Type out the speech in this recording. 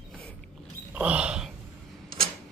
Oh.